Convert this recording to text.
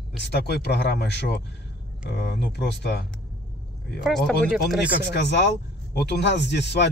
С такой программой, что ну просто Просто будет он мне как красиво. Сказал, вот у нас здесь свадьба.